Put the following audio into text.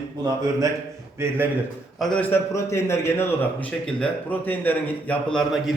Buna örnek verilebilir. Arkadaşlar, proteinler genel olarak bu şekilde. Proteinlerin yapılarına